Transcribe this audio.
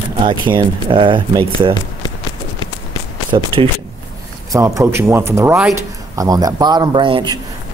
I can make the substitution. So I'm approaching 1 from the right. I'm on that bottom branch.